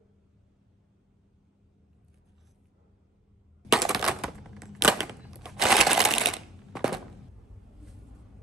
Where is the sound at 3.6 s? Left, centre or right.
Centre.